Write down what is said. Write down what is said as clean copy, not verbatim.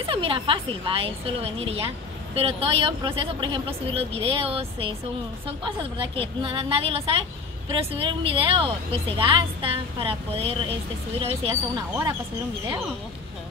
Se mira fácil, va, es solo venir y ya. Pero todo lleva un proceso, por ejemplo, subir los videos, son cosas, ¿verdad? Que nadie lo sabe. Pero subir un video, pues se gasta para poder subir, a veces ya hasta una hora para subir un video. Sí.